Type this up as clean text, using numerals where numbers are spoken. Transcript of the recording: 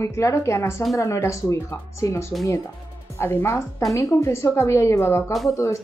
Muy claro que Ana Sandra no era su hija, sino su nieta. Además, también confesó que había llevado a cabo todo este